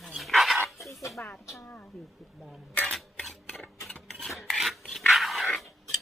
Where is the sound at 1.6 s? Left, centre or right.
Left.